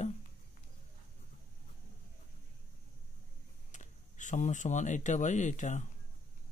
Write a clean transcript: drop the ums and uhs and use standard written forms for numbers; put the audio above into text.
সমান সমান এটা বাই এটা।